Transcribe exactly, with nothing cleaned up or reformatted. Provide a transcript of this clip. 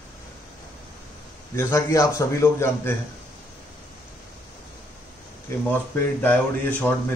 जैसा कि आप सभी लोग जानते हैं कि मॉसफेट, डायोड ये शॉर्ट में।